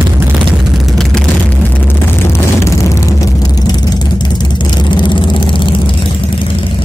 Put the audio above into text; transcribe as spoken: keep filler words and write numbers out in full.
(no speech)